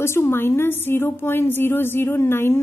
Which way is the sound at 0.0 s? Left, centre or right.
Left.